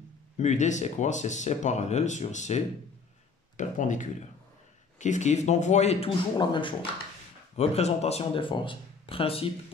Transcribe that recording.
Mu D, c'est quoi? C'est C parallèle sur C perpendiculaire. كيف كيف. Donc, vous voyez toujours la même chose. Représentation des forces, principe.